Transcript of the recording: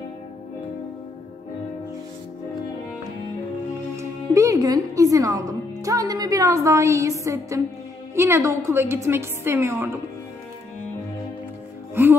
Bir gün izin aldım. Kendimi biraz daha iyi hissettim. Yine de okula gitmek istemiyordum.